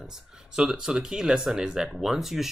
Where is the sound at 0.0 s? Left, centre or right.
Centre.